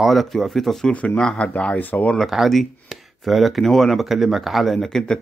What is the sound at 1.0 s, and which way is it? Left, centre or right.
Speech, left.